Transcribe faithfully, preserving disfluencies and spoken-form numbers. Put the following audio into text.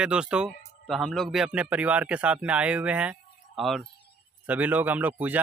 दोस्तों तो हम लोग भी अपने परिवार के साथ में आए हुए हैं और सभी लोग हम लोग पूजा।